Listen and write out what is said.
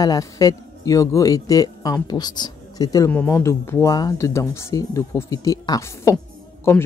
La fête Yogo était en poste. C'était le moment de boire, de danser, de profiter à fond. Comme